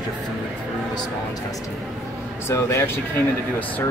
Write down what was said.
Of food through the small intestine. So they actually came in to do a surgery.